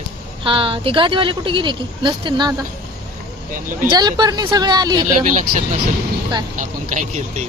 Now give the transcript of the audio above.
हा, ते गादीवाले कुठे गेले की नसते ना आता. जलपर्णी सगळे आली इकडं. लक्षात नसेल काय? आपण काय केलं ते.